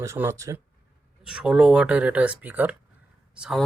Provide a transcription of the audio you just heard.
শোনাচ্ছে। 16 ওয়াটের এটা স্পিকার। সাউন্ড।